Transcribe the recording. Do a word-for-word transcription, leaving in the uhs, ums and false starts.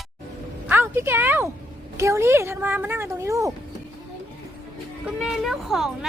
เอ้าพี่แก้ว เกลลี่ธันวามานั่งในตรงนี้ลูก ก็แม่เรื่องของนะ